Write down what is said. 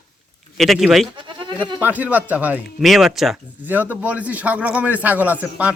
এটা কি ভাই? এটা পাঠির বাচ্চা ভাই। মেয়ে বাচ্চা। যেহেতু বলেছি সব রকমের ছাগল আছে।